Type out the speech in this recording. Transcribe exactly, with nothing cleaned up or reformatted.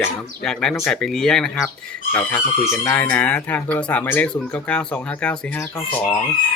อยากอยากได้น้องไก่ไปเลี้ยงนะครับ เราทักมาคุยกันได้นะ ทางโทรศัพท์หมายเลข ศูนย์ เก้า เก้า สอง ห้า เก้า สี่ ห้า เก้า สอง